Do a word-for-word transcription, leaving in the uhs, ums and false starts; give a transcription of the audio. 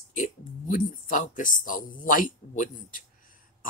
It wouldn't focus. The light wouldn't.